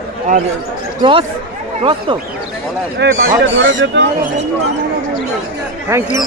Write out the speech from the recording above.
আর cross, cross তো। Thank you.